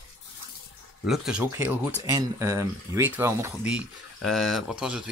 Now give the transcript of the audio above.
Lukt dus ook heel goed. En je weet wel nog die, wat was het?